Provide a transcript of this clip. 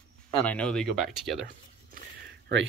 And I know they go back together. Right.